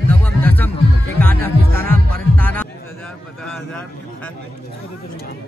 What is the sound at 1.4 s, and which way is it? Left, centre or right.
Music, right.